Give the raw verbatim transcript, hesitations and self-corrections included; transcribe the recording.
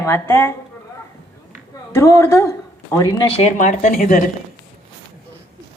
ಮತ್ತೆ ಧ್ರುವ ಅವ್ರದ್ದು ಅವ್ರು ಇನ್ನೂ ಶೇರ್ ಮಾಡ್ತಾನೆ ಇದ್ದಾರೆ.